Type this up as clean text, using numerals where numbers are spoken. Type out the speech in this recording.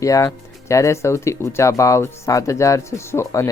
રૂપિયા, જ્યારે સૌથી ઊંચા ભાવ 7600 અને.